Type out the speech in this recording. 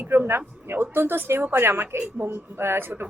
বিক্রম না, অত্যন্ত স্নেহ করে আমাকে ছোট।